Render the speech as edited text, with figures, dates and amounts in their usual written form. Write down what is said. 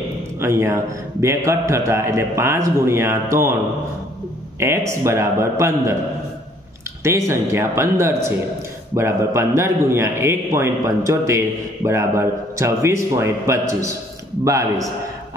અહીંયા બે કટ થતા એટલે 5 ગુણ્યા 3 એક્સ બરાબર 15. તે સંખ્યા 15 છે, બરાબર 15 ગુણ્યા 1.75 બરાબર 26.25. 22.